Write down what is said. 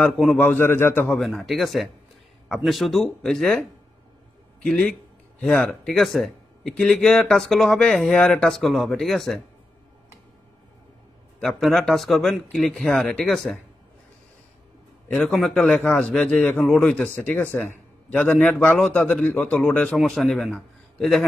আর কোনো ব্রাউজারে যেতে হবে না, ঠিক আছে? আপনি শুধু এই যে ক্লিক here, ঠিক আছে, এই ক্লিকে টাচ করলে হবে, হেয়ারে টাচ করলে হবে, ঠিক আছে? তো আপনারা টাচ করবেন ক্লিক হেয়ারে, ঠিক আছে? এরকম একটা লেখা আসবে যে এখন লোড হইতেছে, ঠিক আছে? যাদের নেট ভালো তাদের অত লোডের সমস্যা নেবে না। তো এই দেখেন।